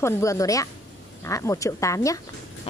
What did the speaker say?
Thuần vườn rồi đấy ạ. Đấy, 1,8 triệu nhá.